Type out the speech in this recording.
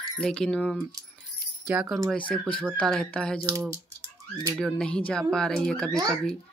लेकिन क्या करूँ, ऐसे कुछ होता रहता है जो वीडियो नहीं जा पा रही है कभी कभी।